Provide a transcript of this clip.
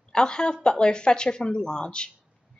I'll have Butler fetch her from the lodge.